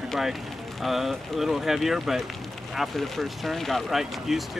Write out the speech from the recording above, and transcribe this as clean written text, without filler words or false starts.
Bike a little heavier, but after the first turn, got right used to.